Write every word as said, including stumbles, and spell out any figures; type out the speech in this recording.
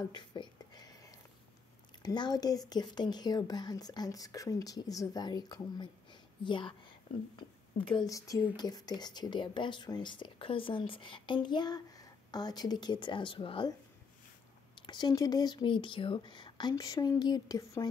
Outfit. Nowadays, gifting hairbands and scrunchie is very common. Yeah, girls do gift this to their best friends, their cousins, and yeah, uh, to the kids as well. So in today's video, I'm showing you different